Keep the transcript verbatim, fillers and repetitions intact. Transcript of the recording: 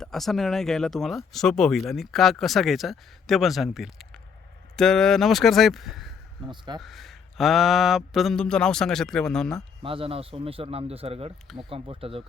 तर असा निर्णय घ्यायला तुम्हाला सोपं होईल आणि का कसा घ्यायचा ते पण सांगतील. तर नमस्कार साहेब. नमस्कार. हा, प्रथम तुमचं नाव सांगा शेतकरी बांधवांना. माझं नाव सोमेश्वर नामदेव सरगड, मुक्काम पोस्ट.